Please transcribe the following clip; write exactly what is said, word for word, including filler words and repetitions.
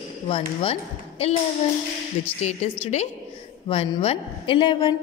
one one eleven. Which date is today? one one eleven.